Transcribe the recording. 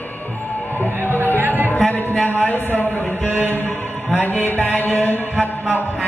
ហើយដូច្នេះហើយសូមអញ្ជើញយាយតាយើងខិតមកខាង។